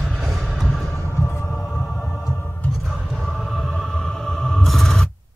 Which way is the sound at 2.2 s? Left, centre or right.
Left.